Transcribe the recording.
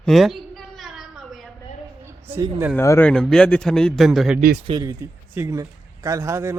હે, સિગ્નલ ને હરોયનો બે દીથાને ઈ જ ધંધો છે, ડીશ ફેરવી હતી સિગ્નલ કાલ હાથે.